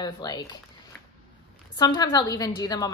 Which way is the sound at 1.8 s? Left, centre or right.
Centre.